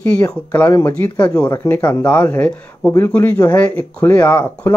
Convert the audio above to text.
ये कलाम मजीद का जो रखने का अंदाज़ है वो बिल्कुल ही जो है एक खुला।